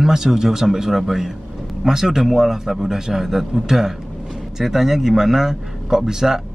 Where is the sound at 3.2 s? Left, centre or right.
Centre.